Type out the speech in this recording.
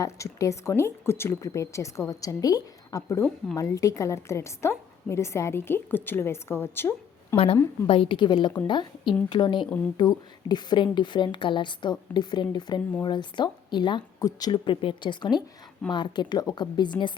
చుట్టేసుకొని కుచ్చులు ప్రిపేర్ చేసుకోవచ్చండి. అప్పుడు మల్టీ కలర్ థ్రెడ్స్తో మీరు శారీకి కుచ్చులు వేసుకోవచ్చు. మనం బయటికి వెళ్ళకుండా ఇంట్లోనే ఉంటూ డిఫరెంట్ డిఫరెంట్ కలర్స్తో, డిఫరెంట్ డిఫరెంట్ మోడల్స్తో ఇలా కుచ్చులు ప్రిపేర్ చేసుకొని మార్కెట్లో ఒక బిజినెస్.